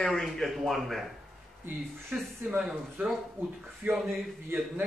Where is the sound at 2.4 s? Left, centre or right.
Right.